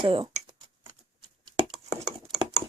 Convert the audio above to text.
있어요.